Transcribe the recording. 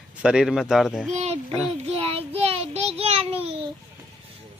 शरीर में दर्द है ना।